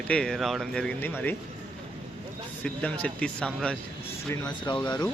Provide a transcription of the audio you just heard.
అయితే రావడం జరిగింది. మరి సిద్ధంశెట్టి సామ్రాజ్ శ్రీనివాసరావు గారు.